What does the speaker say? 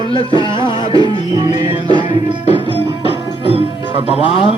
চাঁদ মিলে না। বাবা।